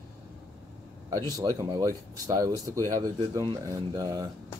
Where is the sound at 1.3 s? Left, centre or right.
Centre.